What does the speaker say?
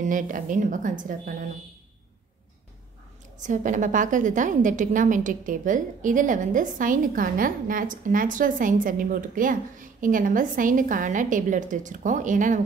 Unit அப்படின்னு நம்ம consider பண்ணணும். ஸோ இப்போ நம்ம பார்க்குறது தான் இந்த ட்ரிக்னாமெட்ரிக் டேபிள். இதில் வந்து சைனுக்கான நேச்சுரல் சைன்ஸ் அப்படின்னு போட்டிருக்கு இல்லையா? இங்கே நம்ம சைனுக்கான டேபிள் எடுத்து வச்சுருக்கோம். ஏன்னா நம்ம